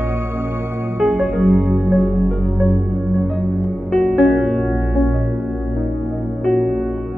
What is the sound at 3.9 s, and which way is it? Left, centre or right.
Music, centre.